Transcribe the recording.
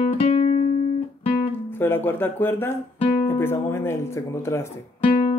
Sobre la cuarta cuerda empezamos en el segundo traste.